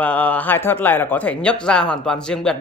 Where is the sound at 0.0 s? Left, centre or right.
Centre.